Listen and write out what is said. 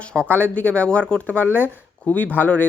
সকালের দিকে ব্যবহার করতে পারলে খুবই ভালো।